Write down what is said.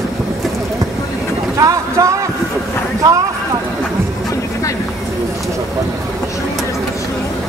Czas, czas! Czas!